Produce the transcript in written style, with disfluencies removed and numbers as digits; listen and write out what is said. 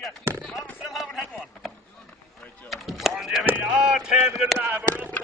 I still haven't had one. Great job. Come on, Jimmy. Oh, Ted, good lad. We're off.